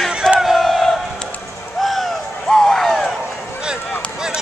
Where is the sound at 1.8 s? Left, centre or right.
Centre.